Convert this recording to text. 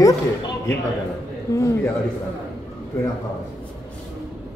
ཡིན་པ་ག་ལ། ཡ་ཨ་རི་ཁ་ལ་སྤྲོ་ཡང་ཁ།